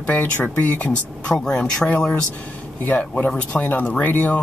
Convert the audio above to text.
A, trip B. You can program trailers. You got whatever's playing on the radio.